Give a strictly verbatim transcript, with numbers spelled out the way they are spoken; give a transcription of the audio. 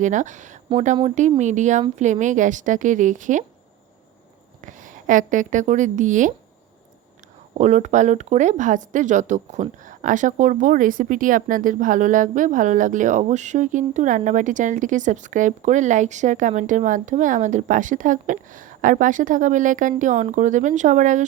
না। মোটামুটি মিডিয়াম ফ্লেমে গ্যাসটাকে রেখে একটা একটা করে দিয়ে ওলট পালট করে ভাজতে যতক্ষণ। আশা করব রেসিপিটি আপনাদের ভালো লাগবে। ভালো লাগলে অবশ্যই কিন্তু রান্নাবাটি চ্যানেলটিকে সাবস্ক্রাইব করে লাইক, শেয়ার, কমেন্টের মাধ্যমে আমাদের পাশে থাকবেন। আর পাশে থাকা বেল আইকনটি অন করে দেবেন সবার আগে।